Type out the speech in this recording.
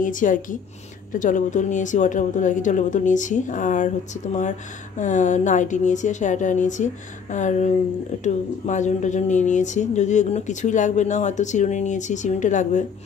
নিয়েছি আর কি। একটা জলের বোতল নিয়েছি, ওয়াটার বোতল আর কি, জলের বোতল নিয়েছি। আর হচ্ছে তোমার নাইটি নিয়েছি আর শাড়িটা নিয়েছি, আর একটু মাজন টাজন নিয়ে নিয়েছি। যদিও এগুলো কিছুই লাগবে না, হয়তো চিরুনি নিয়েছি, চিরুনিটা লাগবে।